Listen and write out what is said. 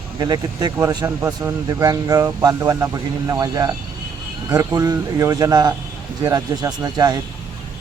गेल्या कित्येक वर्षांपासून दिव्यांग बांधवांना, भगिनींना माझ्या घरकुल योजना जे राज्य शासनाच्या आहेत.